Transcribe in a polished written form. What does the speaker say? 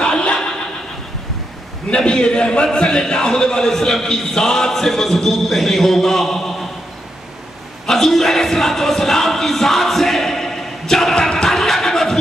ताल्लुक नबी रहमत सल्लल्लाहु अलैहि वसल्लम की ज़ात से मजबूत नहीं होगा। हजूर अलैहिस्सलाम की ज़ात से जब तक ताल्लुक।